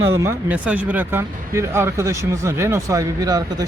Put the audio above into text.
Kanalıma mesaj bırakan bir arkadaşımızın, Renault sahibi bir arkadaşımızın.